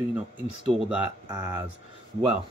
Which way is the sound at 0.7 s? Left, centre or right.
Centre.